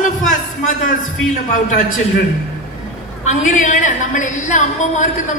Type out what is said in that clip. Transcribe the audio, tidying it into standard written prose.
Of us mothers feel about our children. അങ്ങനെയാണ് നമ്മൾ എല്ലാ അമ്മമാർക്കും.